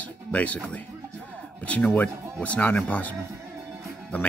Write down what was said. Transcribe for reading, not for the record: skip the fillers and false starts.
Basically. But you know what? What's not impossible? The